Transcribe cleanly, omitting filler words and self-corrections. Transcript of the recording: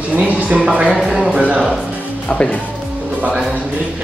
Sini sistem pakannya kita nggak salah. Apanya? Untuk pakannya sendiri.